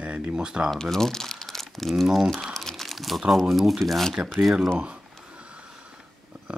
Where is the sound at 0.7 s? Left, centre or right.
Centre.